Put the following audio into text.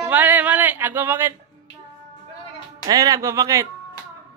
Mali, mali. Agbabaket. Ay, agbabaket.